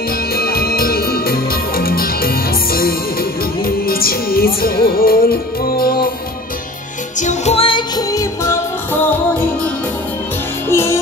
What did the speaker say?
随起春风，将过去放予伊。